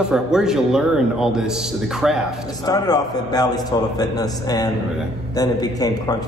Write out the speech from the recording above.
Where did you learn all this, the craft? It started off at Bally's Total Fitness, and then it became Crunch.